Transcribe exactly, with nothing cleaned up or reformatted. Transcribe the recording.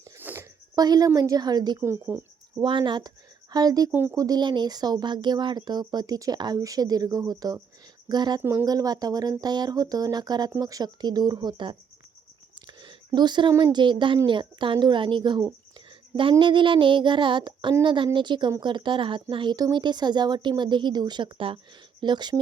पहिलं म्हणजे हळदी कुंकू. वाणात हळदी कुंकू दिल्याने सौभाग्य वाढतं, पतीचे आयुष्य दीर्घ होतं, घरात मंगल वातावरण तयार होतं, नकारात्मक शक्ती दूर होतात. दुसरं म्हणजे धान्य, तांदूळ आणि गहू. धान्य दिल्याने घरात अन्नधान्याची कमतरता राहत नाही. तुम्ही ते सजावटीमध्येही देऊ शकता. लक्ष्मी.